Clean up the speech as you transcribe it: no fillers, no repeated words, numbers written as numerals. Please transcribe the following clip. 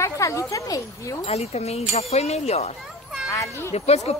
Que ali também, viu? Ali também já foi melhor. Ali. Depois que o